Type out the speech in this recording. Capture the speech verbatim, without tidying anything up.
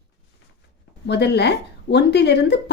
முதல்ல ஒன்றிலிருந்து.